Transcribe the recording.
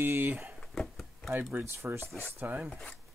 The hybrids first this time.